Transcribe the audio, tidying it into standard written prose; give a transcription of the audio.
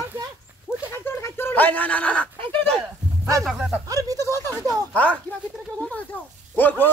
না না না না। আরে ভিতরে চলতেছে তো। হ্যাঁ? কিবা ভিতরে কেউ চলতেছে তো। কই কই?